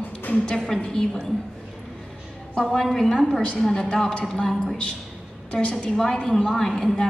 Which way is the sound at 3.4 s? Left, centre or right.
Left.